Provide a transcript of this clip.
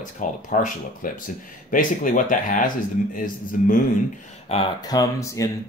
It's called a partial eclipse. And basically what that has is the moon comes in.